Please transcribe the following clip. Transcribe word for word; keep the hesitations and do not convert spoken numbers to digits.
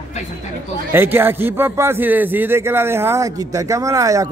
Es que aquí, papá, si decide que la dejas, aquí está el camarada.